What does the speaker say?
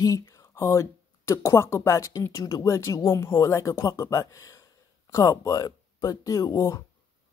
He hauled the Crocobot into the wedgie wormhole like a Crocobot cowboy, but there were.